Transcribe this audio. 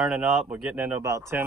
Burning up. We're getting into about 10